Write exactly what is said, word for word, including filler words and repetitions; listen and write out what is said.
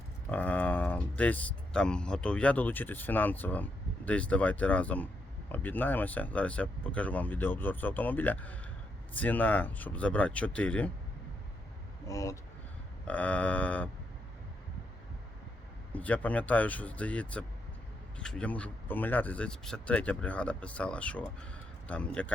А, десь там готов я долучитись фінансово, десь давайте разом об'єднаємося. Зараз я покажу вам відеообзор цього автомобіля. Ціна, щоб забрати, чотири. От. А, я пам'ятаю, що, здається, якщо я можу помилятися, здається, п'ятдесят третя бригада писала, що там яка.